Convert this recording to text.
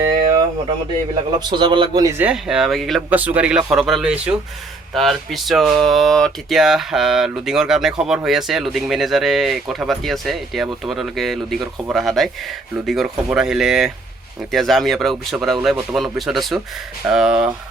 মোটামুটি এইবিলাক অলপ সজাব লাগিব নিজে। বাকীবিলাক কুকাৰ চুকাৰ এইবিলাক ঘৰৰ পৰা লৈ আহিছোঁ। তাৰপিছত এতিয়া লোডিঙৰ কাৰণে খবৰ হৈ আছে, লোডিং মেনেজাৰে কথা পাতি আছে। এতিয়া বৰ্তমানলৈকে লোডিঙৰ খবৰ অহা নাই। লোডিঙৰ খবৰ আহিলে এতিয়া যাম ইয়াৰ পৰা, অফিচৰ পৰা ওলাই। বৰ্তমান অফিচত আছোঁ।